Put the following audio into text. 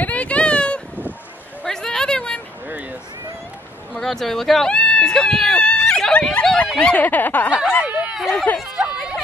There they go. Where's the other one? There he is. Oh my God, Zoe, look out. He's coming to you. Zoe, he's going to you. Zoe, he's coming.